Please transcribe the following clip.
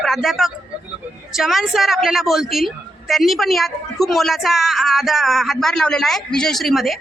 प्राध्यापक चव्हाण सर आपल्याला बोलतील. त्यांनी पण यात खूप मोलाचा हातभार लावलेला आहे विजयश्रीमध्ये.